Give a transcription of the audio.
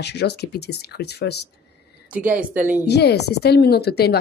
I should just keep it a secret first. The guy is telling you? Yes, he's telling me not to tell him.